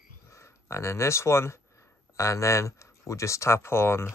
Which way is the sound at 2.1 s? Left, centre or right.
Left.